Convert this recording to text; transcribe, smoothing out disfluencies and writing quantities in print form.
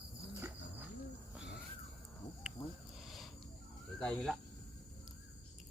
ใกล้ๆ นี่ละ